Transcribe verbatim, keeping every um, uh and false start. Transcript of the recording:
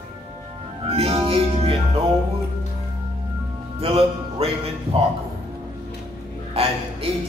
Lee Adrian Norwood, Philip Raymond Parker, and Adrian.